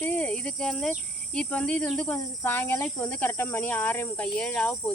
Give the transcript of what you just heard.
இதுக்கு வந்து இப்போ வந்து இது வந்து கொஞ்சம் சாயங்காலம் இப்போ வந்து கரெக்டாக மணி 6:45 7 ஆக போகுது.